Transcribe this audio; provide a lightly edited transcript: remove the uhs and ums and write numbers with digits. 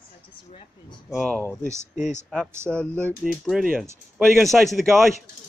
I just wrap it. Oh, this is absolutely brilliant. What are you going to say to the guy?